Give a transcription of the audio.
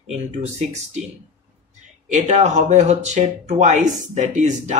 into 16। এটা হবে হচ্ছে twice, that is.